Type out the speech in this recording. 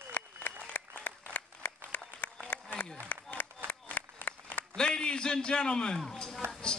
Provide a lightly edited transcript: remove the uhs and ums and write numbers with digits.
Thank you. Ladies and gentlemen,